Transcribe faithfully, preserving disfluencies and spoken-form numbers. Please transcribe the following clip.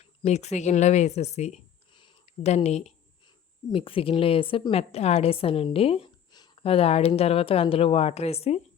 Mixie గిన్నెలో వేసేసి దాన్ని మిక్సీ గిన్నెలో వేసి మెత్త ఆడేసానండి. అది ఆడిన తర్వాత అందులో వాటర్ వేసి.